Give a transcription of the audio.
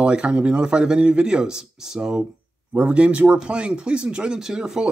Icon, you'll be notified of any new videos. So whatever games you are playing, please enjoy them to their fullest.